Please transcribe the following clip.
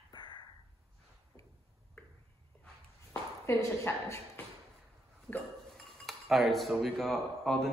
Finish the challenge. Go. Alright, so we got all the